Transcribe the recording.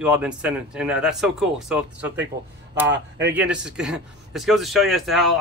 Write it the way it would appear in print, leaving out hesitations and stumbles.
You all been sending, and that's so cool. So thankful. And again, this goes to show you as to how.